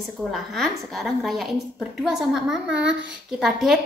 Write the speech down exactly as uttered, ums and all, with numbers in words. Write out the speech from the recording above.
Sekolahan, sekarang rayain berdua sama mama. Kita date.